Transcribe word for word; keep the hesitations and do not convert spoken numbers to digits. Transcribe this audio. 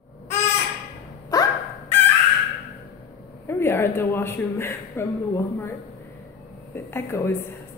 Here we are at the washroom from the Walmart. The echo is